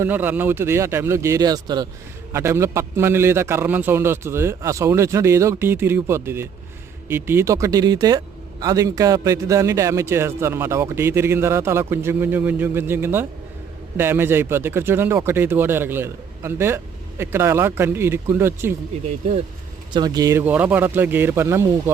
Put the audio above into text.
Run అవుతుంది. ఆ టైంలో గేర్ వేస్తారు. ఆ టైంలో పట్మని లేదా కర్రమని సౌండ్ వస్తుంది. ఆ సౌండ్ వచ్చినట్టు ఏదో ఒక టీ తిరిగిపోద్ది. ఇది ఈ టీ తొక్క తిరిగితే అది ఇంకా ప్రతిదాన్ని డ్యామేజ్ చేసేస్తుంది అనమాట. ఒక టీ తిరిగిన తర్వాత అలా కొంచెం కొంచెం కొంచెం కొంచెం కింద డ్యామేజ్ అయిపోద్ది. ఇక్కడ చూడండి, ఒక టీత్ కూడా ఎరగలేదు. అంటే ఇక్కడ అలా ఇరుక్కుంటూ వచ్చి ఇదైతే చిన్న గేరు కూడా పడట్లేదు. గేరు పడినా మూవ్.